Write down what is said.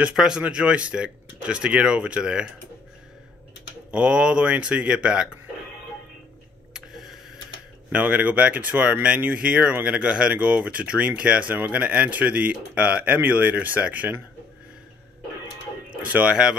Just pressing the joystick just to get over to there. All the way until you get back. Now we're going to go back into our menu here, and we're going to go ahead and go over to Dreamcast, and we're going to enter the emulator section. So I have